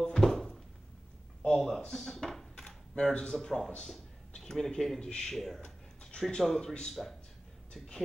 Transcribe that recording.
All us. Marriage is a promise to communicate and to share, to treat each other with respect, to care.